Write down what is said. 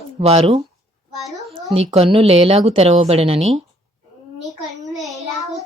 వారు నీ కన్నులేలాగు తెరవబడెనని. నీ కన్నులు ఎలాగో.